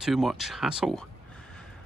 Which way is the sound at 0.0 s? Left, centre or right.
Centre.